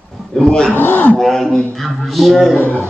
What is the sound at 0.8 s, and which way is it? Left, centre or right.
Speech, left.